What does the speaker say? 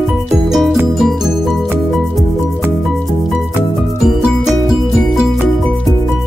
(no speech)